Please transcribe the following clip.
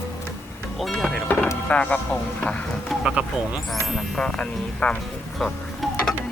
โอ้นี่อะไรหรอ อันนี้ปลากระพงค่ะ ปลากระพง แล้วก็อันนี้ตำกุ้งสด